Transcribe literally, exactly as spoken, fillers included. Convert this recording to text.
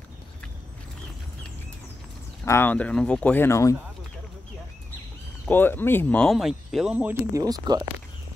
Ah, André, eu não vou correr não, hein. Cor... Meu irmão, mas pelo amor de Deus, cara.